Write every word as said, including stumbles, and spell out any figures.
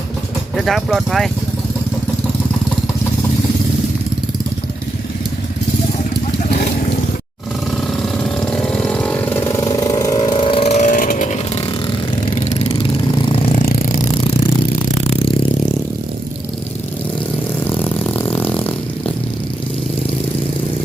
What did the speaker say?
เดินทางปลอดภัย